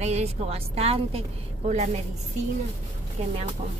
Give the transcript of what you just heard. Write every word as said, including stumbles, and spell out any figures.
Agradezco bastante por la medicina que me han comprado.